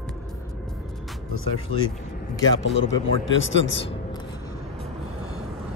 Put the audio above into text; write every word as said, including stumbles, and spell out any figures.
Let's actually gap a little bit more distance.